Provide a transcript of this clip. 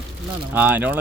ആ, അതിനുള്ള.